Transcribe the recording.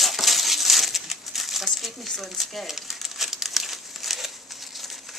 Das geht nicht so ins Geld.